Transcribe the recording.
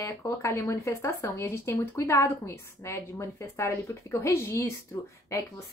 colocar ali a manifestação. E a gente tem muito cuidado com isso, né? De manifestar ali, porque fica o registro, né? Que você